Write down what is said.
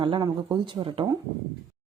நல்லா நமக்கு கொதிச்சு வரட்டும்.